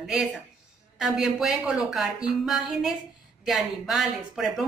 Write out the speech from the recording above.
También pueden colocar imágenes de animales, por ejemplo,